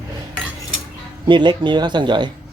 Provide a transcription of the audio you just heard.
มีดเล็กมีไหมครับช่างหย่อย?